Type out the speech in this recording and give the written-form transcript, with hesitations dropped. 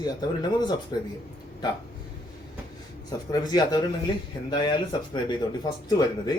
ചെയ്യാത്തവരുണ്ടെങ്കിൽ ഒന്ന് സബ്സ്ക്രൈബ് ചെയ്യും കേട്ടോ. സബ്സ്ക്രൈബ് ചെയ്യാത്തവരുണ്ടെങ്കിൽ എന്തായാലും സബ്സ്ക്രൈബ് ചെയ്തോണ്ടി. ഫസ്റ്റ് വരുന്നത്.